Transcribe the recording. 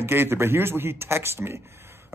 Gaither, but here's what he texted me.